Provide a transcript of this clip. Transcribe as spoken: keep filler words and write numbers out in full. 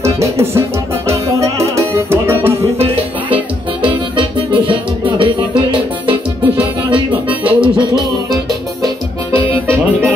Eu disse bota pra torar, bota pra tremer, deixa pra vir bater, puxa pra riba, alô Luiz Antônio. Bora.